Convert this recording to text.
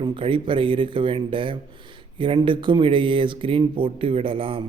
கழிப்பறை இருக்க வேண்ட இரண்டுக்கும் இடையே ஸ்கிரீன் போட்டு விடலாம்.